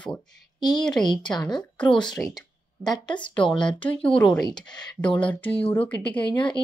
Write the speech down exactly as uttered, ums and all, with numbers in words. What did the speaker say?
Four. ഈ rate ആണ് cross rate, that is dollar to euro rate. Dollar to euro കിട്ടിക്കഴിഞ്ഞാൽ.